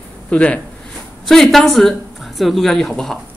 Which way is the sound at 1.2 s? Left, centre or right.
Centre.